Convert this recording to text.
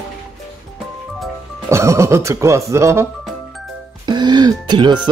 듣고 왔어? 들렸어?